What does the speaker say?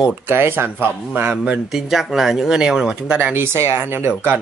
Một cái sản phẩm mà mình tin chắc là những anh em mà chúng ta đang đi xe anh em đều cần.